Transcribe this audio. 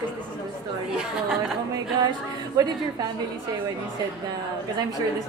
This is the story. Oh my gosh. What did your family say when you said na? Because I'm sure this